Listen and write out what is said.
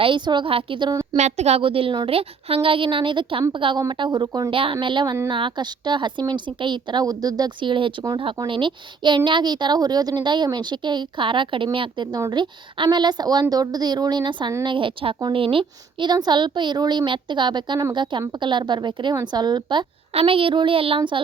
Rice ಒಳಗೆ ಹಾಕಿದ್ರು ಮೆತ್ತಗಾಗೋದಿಲ್ಲ ನೋಡ್ರಿ. ಹಾಗಾಗಿ ನಾನು ಇದು ಕೆಂಪಗಾಗೋ ಮಟ್ಟ ಹುರ್ಕೊಂಡೆ. ಆಮೇಲೆ ಒಂದು ನಾಲ್ಕಷ್ಟು ಹಸಿಮೆಣ್ಸಿನ್ಕಾಯಿ ಈ ಥರ ಉದ್ದುದ್ದಾಗಿ ಸೀಳು ಹೆಚ್ಕೊಂಡು ಹಾಕೊಂಡೀನಿ. ಎಣ್ಣೆಯಾಗ ಈ ಥರ ಹುರಿಯೋದ್ರಿಂದ ಈ ಮೆಣ್ಸಿನ್ಕಾಯಿ ಖಾರ ಕಡಿಮೆ ಆಗ್ತೈತೆ ನೋಡ್ರಿ. ಆಮೇಲೆ ಒಂದು ದೊಡ್ಡದು ಈರುಳ್ಳಿನ ಸಣ್ಣಗೆ ಹೆಚ್ಚಿ ಹಾಕೊಂಡೀನಿ. ಇದೊಂದು ಸ್ವಲ್ಪ ಈರುಳ್ಳಿ ಮೆತ್ತಗಾಗ್ಬೇಕಾ, ನಮ್ಗೆ ಕೆಂಪು ಕಲರ್ ಬರ್ಬೇಕ್ರಿ ಒಂದು ಸ್ವಲ್ಪ. ಆಮ್ಯಾಗ ಈರುಳ್ಳಿ ಎಲ್ಲ ಒಂದು ಸ್ವಲ್ಪ.